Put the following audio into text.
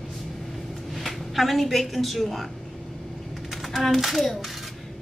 How many bacons do you want? 2.